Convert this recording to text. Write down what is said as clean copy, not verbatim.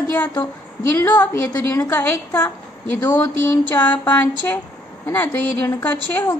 गया। तो गिन लो आप, ये तो ऋण का 1 था, ये 2 3 4 5 6 है ना, तो ये ऋण का 6 हो।